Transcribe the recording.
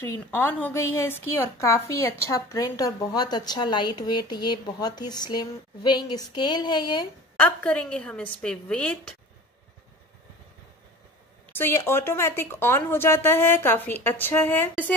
Screen on हो गई है इसकी और काफ़ी अच्छा प्रिंट और बहुत अच्छा लाइट वेट, ये बहुत ही slim weighing scale है ये। अब करेंगे हम इस पे वेट। तो ये ऑटोमेटिक ऑन हो जाता है, काफ़ी अच्छा है। इसे।